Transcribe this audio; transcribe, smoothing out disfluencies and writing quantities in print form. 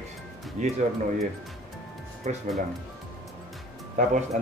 Yes or no, yes. Press mo lang. Tapos,